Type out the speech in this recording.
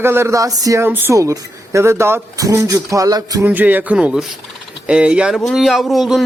Gagaları daha siyahımsı olur ya da daha turuncu, parlak turuncuya yakın olur. Yani bunun yavru olduğunu